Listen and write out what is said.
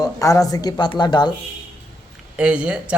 আর আছে কি পাতলা ডাল, এই যে।